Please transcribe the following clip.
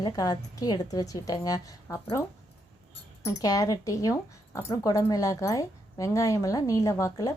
கலக்கி எடுத்து வச்சுக்கிட்டேங்க. அப்புறம் கேரட்டையும் அப்புறம் குடமிளகாய், வெங்காயமெல்லாம் நீல வாக்கில்.